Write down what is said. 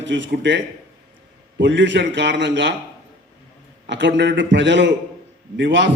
చూసుకుంటే పొల్యూషన్ కారణంగా అక్కడ ఉన్నటువంటి ప్రజలు నివాస.